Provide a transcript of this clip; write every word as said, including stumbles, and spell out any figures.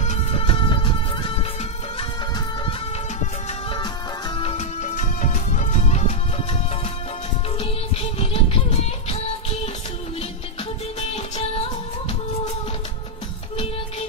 निरख निरख मैं थाकी सूरत खुद ने जाऊं। निरख।